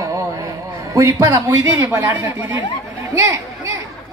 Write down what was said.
ഉരിപ്പത മൊയ്തീനി പോലെ അടുത്ത തിരി.